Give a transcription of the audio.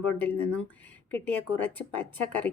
കോമ്പൗണ്ടിൽ നിന്നും കിട്ടിയ കുറച്ച് പച്ചക്കറി.